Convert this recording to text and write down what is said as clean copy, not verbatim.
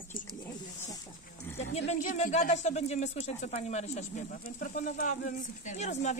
Jak nie będziemy gadać, to będziemy słyszeć, co pani Marysia śpiewa. Więc proponowałabym nie rozmawiać.